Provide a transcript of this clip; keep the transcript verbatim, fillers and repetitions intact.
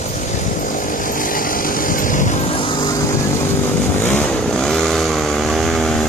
(no speech)